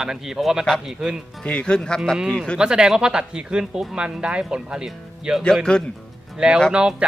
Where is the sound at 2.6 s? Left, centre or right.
Centre.